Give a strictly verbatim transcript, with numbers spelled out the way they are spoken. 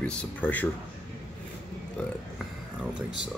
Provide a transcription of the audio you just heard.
It's the pressure, but I don't think so.